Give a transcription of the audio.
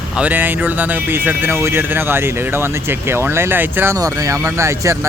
അവരെ അതിന്റെ ഉള്ളിൽ നിന്ന് പീസ് എടുത്തിനോ ഊരിയെടുത്തിനോ കാര്യമില്ല. ഇവിടെ വന്ന് ചെക്ക് ചെയ്യുക. ഓൺലൈനിൽ അയച്ചരാന്ന് പറഞ്ഞു. ഞാൻ പറഞ്ഞ അയച്ചു തരണ്ട.